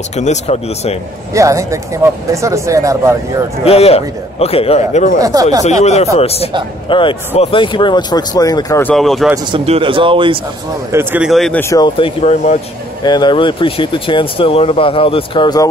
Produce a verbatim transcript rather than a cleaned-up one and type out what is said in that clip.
Can this car do the same? Yeah, I think they came up, they started saying that about a year or two after Yeah, yeah. we did. Yeah. Okay, all right, never mind. So, so you were there first. Yeah. All right. Well, thank you very much for explaining the car's all-wheel drive system, dude. As always, Absolutely. It's getting late in the show. Thank you very much. And I really appreciate the chance to learn about how this car's all